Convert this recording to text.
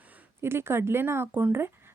ಇಲ್ಲಿ ಕಡಲೆನ ಹಾಕ್ಕೊಂಡ್ರೆ.